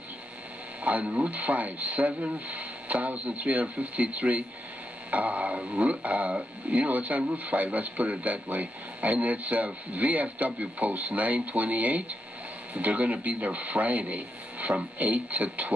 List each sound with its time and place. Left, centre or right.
0.8 s speech: right